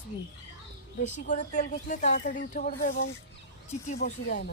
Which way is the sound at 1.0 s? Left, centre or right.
Left.